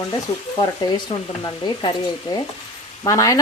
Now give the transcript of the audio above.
అంటే super taste ఉంటుందండి curry అయితే. మా నాయన.